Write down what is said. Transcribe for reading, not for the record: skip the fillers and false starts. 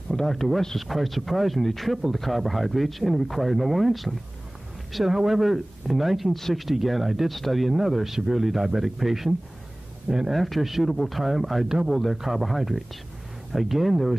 Well, Dr. West was quite surprised when he tripled the carbohydrates and required no more insulin. He said, however, in 1960 again, I did study another severely diabetic patient, and after a suitable time, I doubled their carbohydrates. Again, there was